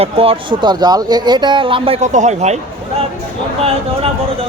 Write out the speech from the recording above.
কট সুতার জাল। এটা লম্বায় কত হয় ভাই?